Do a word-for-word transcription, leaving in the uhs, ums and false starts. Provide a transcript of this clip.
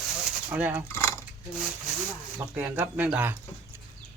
เอาเลยเอา บักแตงครับแมงดา